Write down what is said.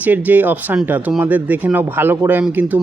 নিচের যে অপশানটা তোমাদের দেখে নাও ভালো করে, আমি কিন্তু।